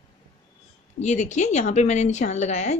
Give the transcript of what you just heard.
ये देखिए यहाँ पे मैंने निशान लगाया है।